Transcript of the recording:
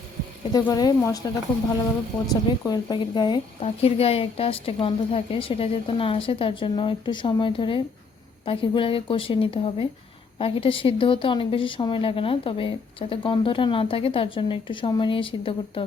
এতে করে মশলাটা খুব ভালোভাবে পৌঁছাবে কোয়েল পাখির গায়ে। পাখির গায়ে একটা আষ্টে গন্ধ থাকে, সেটা যাতে না আসে তার জন্য একটু সময় ধরে পাখিগুলোকে কষিয়ে নিতে হবে। পাখিটা সিদ্ধ হতে অনেক বেশি সময় লাগে না, তবে যাতে গন্ধটা না থাকে তার জন্য একটু সময় নিয়ে সিদ্ধ করতে হবে।